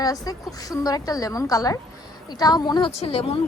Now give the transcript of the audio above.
আছে খুব সুন্দর একটা লেমন কালার, এটাও মনে হচ্ছে লেমন।